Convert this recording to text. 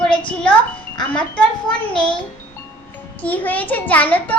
করেছিল, আমার তো আর ফোন নেই। কি হয়েছে জানো তো?